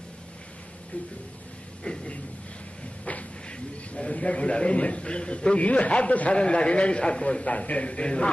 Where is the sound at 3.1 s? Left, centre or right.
Left.